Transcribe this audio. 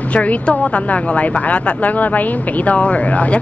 最多等2個禮拜啦，得2個禮拜已經俾多佢啦。一